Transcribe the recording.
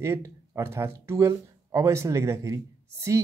8 अर्थात् 12। अब यसलाई लेख्दाखेरि सी।